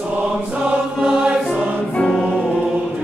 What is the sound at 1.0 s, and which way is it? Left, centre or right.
Choir, centre.